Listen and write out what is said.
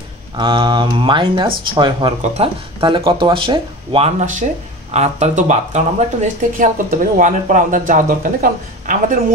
-6 হওয়ার কথা, তাহলে কত আসে? 1 আসে। আর তাহলে তো বাদ, কারণ আমরা একটা জিনিস থেকে খেয়াল করতে পারি ওয়ানের পর আমাদের যাওয়ার দরকার নেই, কারণ আমাদের।